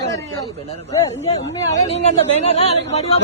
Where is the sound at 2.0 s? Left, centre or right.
Left.